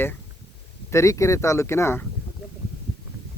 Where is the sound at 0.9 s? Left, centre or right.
Left.